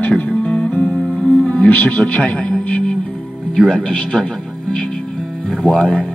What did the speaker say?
To. You seem to change, and you act strange. And why?